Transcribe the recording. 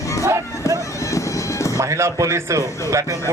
మహిళా police platoon.